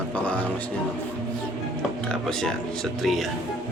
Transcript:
Napakaangas niya, no? Tapos yan, sa Tria.